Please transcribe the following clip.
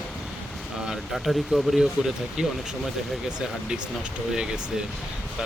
আর data রিকভারিও করে থাকি। অনেক সময় দেখা গেছে হার্ড ডিস্ক নষ্ট হয়ে গেছে, তার।